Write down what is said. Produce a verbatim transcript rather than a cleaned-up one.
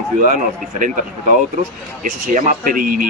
Ciudadanos diferentes respecto a otros, eso se llama privilegio.